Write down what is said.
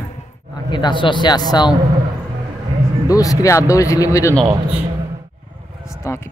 Aqui da Associação dos Criadores de Limoeiro do Norte. Estão aqui.